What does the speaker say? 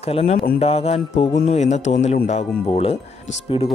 ചലനം ഉണ്ടാകാൻ പോകുന്നു എന്ന തോന്നലുണ്ടാകുമ്പോൾ സ്പീഡ്.